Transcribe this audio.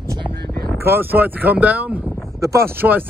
Cars try to come down. The bus tries to